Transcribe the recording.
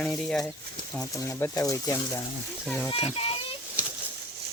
રહ્યા છે. તો હું તમને બતાવું કેમ જાણવું. તો તમે.